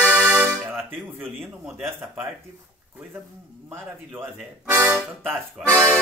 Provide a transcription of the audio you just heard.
Ela tem um violino, modesta parte, coisa maravilhosa, é fantástico, ó.